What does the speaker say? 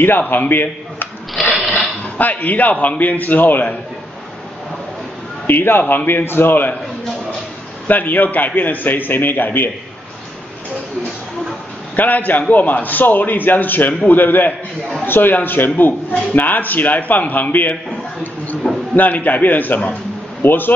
到旁边，那移到旁边之后呢？移到旁边之后呢？那你又改变了谁？谁没改变？刚才讲过嘛，受力只要是全部，对不对？受力量全部拿起来放旁边，那你改变了什么？我说。